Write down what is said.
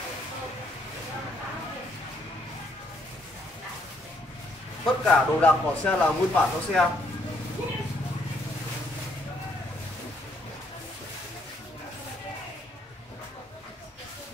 Tất cả đồ đạc của xe là nguyên bản cho xe.